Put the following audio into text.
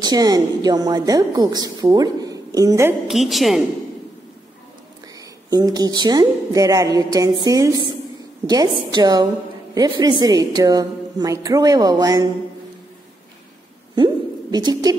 Kitchen. Your mother cooks food in the kitchen. In kitchen there are utensils, gas stove, refrigerator, microwave oven. બીજી.